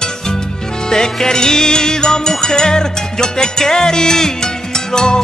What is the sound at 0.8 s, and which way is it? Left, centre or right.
Music, left.